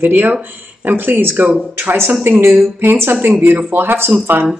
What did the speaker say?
Video. And please go try something new, paint something beautiful, have some fun.